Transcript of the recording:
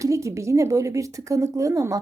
gibi yine böyle bir tıkanıklığın ama.